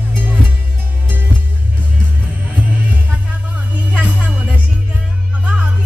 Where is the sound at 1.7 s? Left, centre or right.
Right.